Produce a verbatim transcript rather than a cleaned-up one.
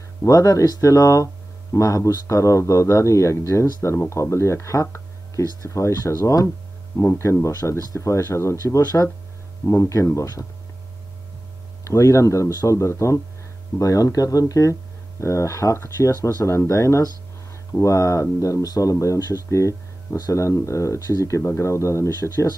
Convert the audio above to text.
و در اصطلاح محبوس قرار دادن یک جنس در مقابل یک حق که استیفایش از آن ممکن باشد. استیفایش از آن چی باشد؟ ممکن باشد. و ایرم در مثال براتان بیان کردم که حق چی است؟ مثلا دین است و در مثال بیان شد که مثلا چیزی که به گرو داده می‌شه چی است؟